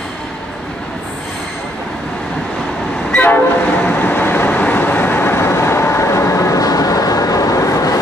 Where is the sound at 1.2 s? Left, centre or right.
Centre.